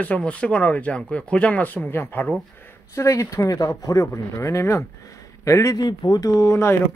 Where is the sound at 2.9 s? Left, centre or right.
Left.